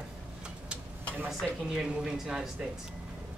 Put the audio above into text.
In my second year in moving to the United States.